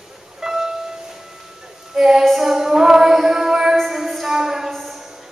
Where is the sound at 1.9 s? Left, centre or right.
Centre.